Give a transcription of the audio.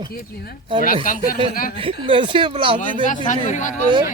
थोडा काम कर मग. नशीब लावती.